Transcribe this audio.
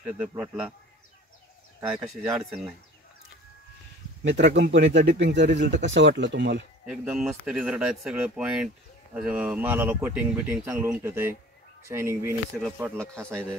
प्लॉटला काय कशाची अडचण नाही. मित्रा कंपनीचा डिपिंगचा रिझल्ट कसा वाटला तुम्हाला? एकदम मस्त रिझल्ट आहेत. सगळं पॉईंट मालाला कोटिंग बिटिंग चांगलं उमटत आहे, शायनिंग बिनिंग सगळं प्लॉटला खास आहे.